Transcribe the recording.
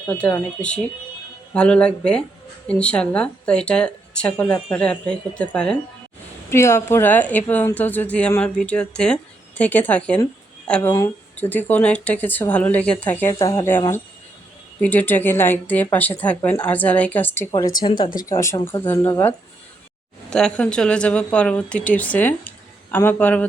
আপনাদের অনেক বেশি ভালো লাগবে ইনশাল্লাহ। তো এটা ইচ্ছা করলে আপনারা অ্যাপ্লাই করতে পারেন। প্রিয় আপুরা, এ পর্যন্ত যদি আমার ভিডিওতে থেকে থাকেন এবং যদি কোনো একটা কিছু ভালো লেগে থাকে তাহলে আমার ভিডিওটাকে লাইক দিয়ে পাশে থাকবেন। আর যারা এই কাজটি করেছেন তাদেরকে অসংখ্য ধন্যবাদ। তো এখন চলে যাব পরবর্তী টিপসে। আমার পরবর্তী।